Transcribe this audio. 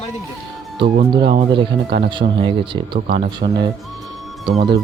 তো বন্ধুরা, আমাদের এখানে কানেকশন হয়ে গেছে। তো কানেকশনে তোমাদের।